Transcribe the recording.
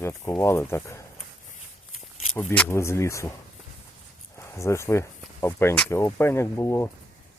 Святкували так, побігли з лісу. Зайшли опеньки. Опеньок було.